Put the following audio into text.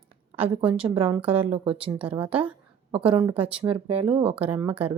అవి కొంచెం బ్రౌన్ కలర్లోకి వచ్చిన తర్వాత ఒక 2 పచ్చిమిరపకాయలు, ఒక రెమ్మ.